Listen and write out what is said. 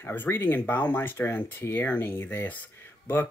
I was reading in Baumeister and Tierney this book.